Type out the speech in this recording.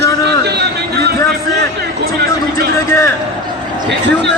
하는 우리 대학생 청년 동지들에게 기운.